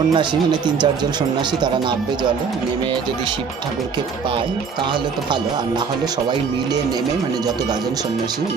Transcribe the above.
সন্ন্যাসী মানে 3-4 জন সন্ন্যাসী তারা নামবে জলে, নেমে যদি শিব ঠাকুরকে পায় তাহলে তো ভালো, আর না হলে সবাই মিলে নেমে মানে যত গাজন সন্ন্যাসী।